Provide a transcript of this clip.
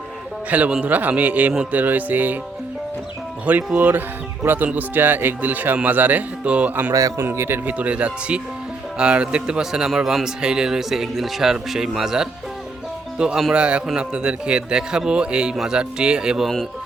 Hello বন্ধুরা, আমি এই মুহূর্তে রয়েছি হরিপুর পুরাতন কুষ্টিয়া একদিল শাহ মাজারে। তো আমরা এখন গেটের ভিতরে যাচ্ছি, আর দেখতে পাচ্ছেন আমার বাম সাইডে রয়েছে একদিল শাহর সেই মাজার। তো আমরা এখন আপনাদেরকে দেখাবো এই মাজারটি এবং